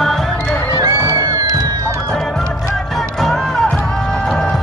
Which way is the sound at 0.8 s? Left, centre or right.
Right.